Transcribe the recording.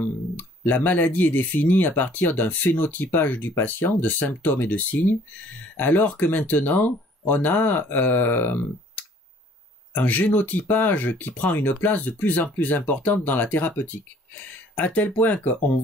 La maladie est définie à partir d'un phénotypage du patient, de symptômes et de signes, alors que maintenant, on a un génotypage qui prend une place de plus en plus importante dans la thérapeutique. À tel point qu'on